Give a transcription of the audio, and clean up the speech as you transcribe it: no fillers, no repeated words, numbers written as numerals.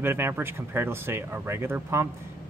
Bit of amperage compared to, say, a regular pump.